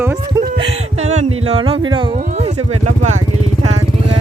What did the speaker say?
นั่นดีรอเนาะพี่น้องโอ้ยจะเป็นลำบากอีหลีทางเมือ